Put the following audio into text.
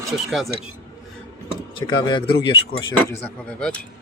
Przeszkadzać. Ciekawe, jak drugie szkło się będzie zachowywać.